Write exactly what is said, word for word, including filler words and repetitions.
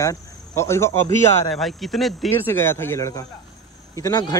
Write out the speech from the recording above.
यार। और देखो अभी आ रहा है भाई, कितने देर से गया था ये लड़का, इतना घंटा।